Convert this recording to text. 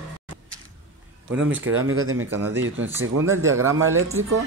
Bueno, mis queridos amigos de mi canal de YouTube, según el diagrama eléctrico,